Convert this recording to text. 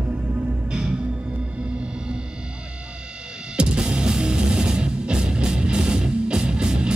(no speech)